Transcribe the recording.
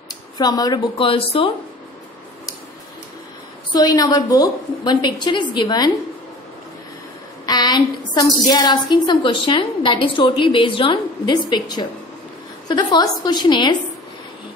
From our book also. So in our book, one picture is given and they are asking some question that is totally based on this picture. So the first question is,